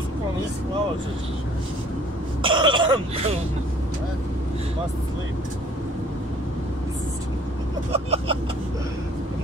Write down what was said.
Ono spava, čovječe. You must sleep.